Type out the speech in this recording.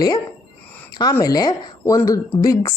ಆಮೇಲೆ ಒಂದು ಬಿಗ್.